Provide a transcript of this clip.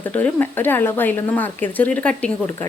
ഒരളവ് അതിലൊന്ന് മാർക്ക് ചെയ്ത് ചെറിയൊരു കട്ടിങ് കൊടുക്കുക.